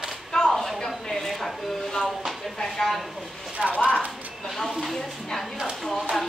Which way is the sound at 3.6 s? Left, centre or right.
Right.